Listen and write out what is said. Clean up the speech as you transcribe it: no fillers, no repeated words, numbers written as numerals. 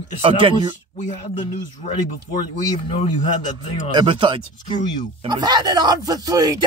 Again, we had the news ready before we even know you had that thing on. And besides, screw you. I've had it on for 3